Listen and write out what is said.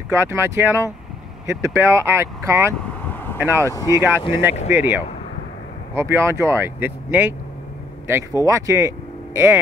Subscribe to my channel, hit the bell icon, and I'll see you guys in the next video. Hope you all enjoy. This is Nate. Thanks for watching.